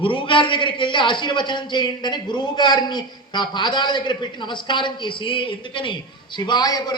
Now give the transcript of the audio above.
గురువు గారి దగ్గరికి వెళ్ళి ఆశీర్వచనం చేయండి అని గురువు గారిని పాదాల దగ్గర పెట్టి నమస్కారం చేసి, ఎందుకని శివాయ.